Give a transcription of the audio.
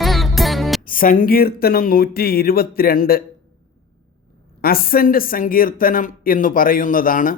സങ്കീർത്തനം 122 അസന്റ് സങ്കീർത്തനം എന്ന് പറയുന്നതാണ്.